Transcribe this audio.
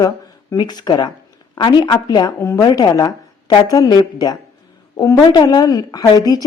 Mix करा आणि आपल्या उंबरठ्याला त्याचा लेप द्या. उंबरठ्याला हळदीचे.